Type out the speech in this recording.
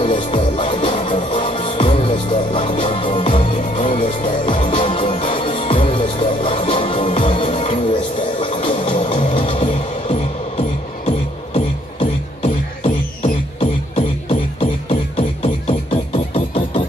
That back like a boom boom. Bring that back like a boom boom boom. Bring that back like a boom boom. Bring that back like a boom boom boom. Bring that back like a boom boom.